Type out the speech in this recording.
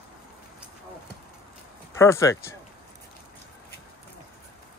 Perfect.